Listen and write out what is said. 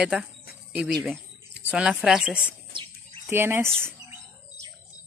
Y vive. Son las frases. Tienes.